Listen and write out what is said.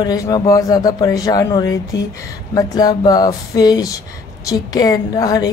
रेशमा बहुत ज़्यादा परेशान हो रही थी, मतलब फ़िश, चिकन, हर एक।